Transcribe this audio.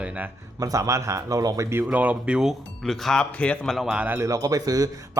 นะ มันสามารถหาเราลองไป build เรา build หรือ craft เคสมันออกมานะ หรือเราก็ไปซื้อ